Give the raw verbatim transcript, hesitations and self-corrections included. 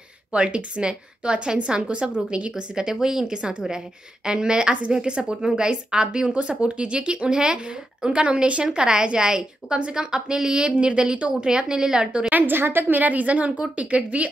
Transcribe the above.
Politics में, तो अच्छा इंसान को सब रोकने की कोशिश करते हैं, वही इनके साथ हो रहा है। एंड मैं आशीष भैया के सपोर्ट में हूँ गाइस, आप भी उनको सपोर्ट कीजिए कि उन्हें उनका नॉमिनेशन कराया जाए, वो कम से कम अपने लिए निर्दलीय तो उठ रहे हैं, अपने लिए लड़ तो रहे हैं। एंड जहाँ तक मेरा रीज़न है, उनको टिकट भी।